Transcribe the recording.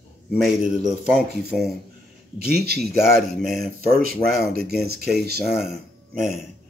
Made it a little funky for him. Geechi Gotti, man, first round against K-Shine, man.